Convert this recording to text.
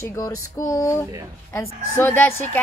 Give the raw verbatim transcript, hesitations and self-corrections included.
She go to school Yeah. and so that she can.